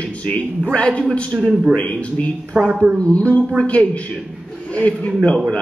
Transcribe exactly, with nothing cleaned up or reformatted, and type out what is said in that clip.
Graduate student brains need proper lubrication, if you know what